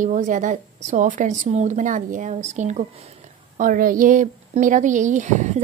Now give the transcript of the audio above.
बहुत ज़्यादा soft and smooth बना दिया है स्किन को। और ये मेरा तो यही।